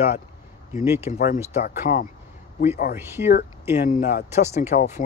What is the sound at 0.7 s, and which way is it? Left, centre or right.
Speech, centre.